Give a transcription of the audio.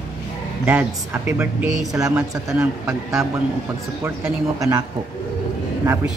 Dads, happy birthday. Salamat sa tanang pagtabang ug pagsuporta nimo kanako. Na-appreciate.